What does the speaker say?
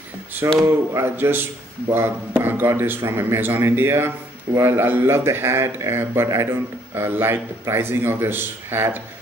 So I just got this from Amazon India. Well, I love the hat, but I don't like the pricing of this hat.